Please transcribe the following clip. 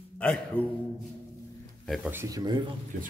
Echo. Hei, pak dich 'm euver. Kins